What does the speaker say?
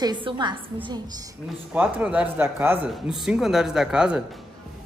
Achei isso o máximo, gente. Nos 4 andares da casa, nos 5 andares da casa,